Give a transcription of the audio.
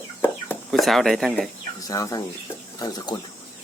ผู้สาวใดทางไหน ผู้สาวทางสกล